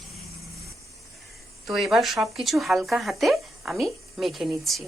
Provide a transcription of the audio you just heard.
তো এবার সব কিছু হালকা হাতে আমি মেখে নিচ্ছি।